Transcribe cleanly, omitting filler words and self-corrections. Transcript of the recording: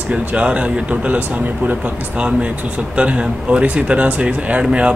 Scale 4 है। ये total असामी पूरे पाकिस्तान में 170 हैं। और इसी तरह से इस ऐड में आप।